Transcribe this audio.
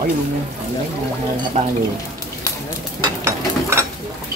Luôn nha, lấy hai ba người.